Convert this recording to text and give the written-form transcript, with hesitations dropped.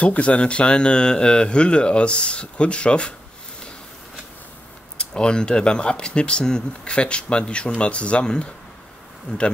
Ist eine kleine Hülle aus Kunststoff und beim Abknipsen quetscht man die schon mal zusammen und